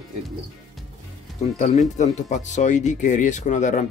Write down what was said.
E due. Sono talmente tanto pazzoidi che riescono ad arrampicare.